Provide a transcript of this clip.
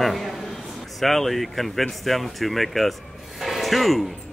Sally convinced them to make us two.